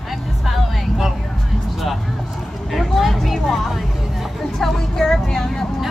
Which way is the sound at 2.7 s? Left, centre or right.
Centre.